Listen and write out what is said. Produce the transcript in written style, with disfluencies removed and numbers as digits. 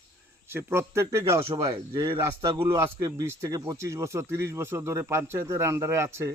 সে প্রত্যেকটি গাঁওসভায় যে রাস্তাগুলো আজকে 20 থেকে 25 বছর 30 বছর ধরে পঞ্চায়েতের আন্ডারে আছে।